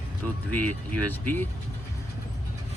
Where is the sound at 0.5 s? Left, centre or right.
Right.